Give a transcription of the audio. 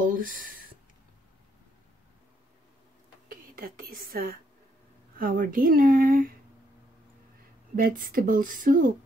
Okay, that is our dinner. Vegetable soup.